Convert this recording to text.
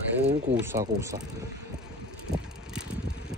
Kuussa kuussa.